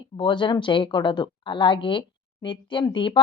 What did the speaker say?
భోజనం చేయకూడదు. అలాగే నిత్యం దీప.